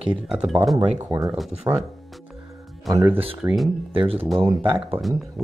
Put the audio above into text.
At the bottom right corner of the front. Under the screen, there's a lone back button.